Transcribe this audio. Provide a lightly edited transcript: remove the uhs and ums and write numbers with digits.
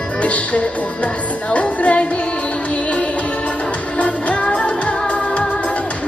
Лише у нас на Україні.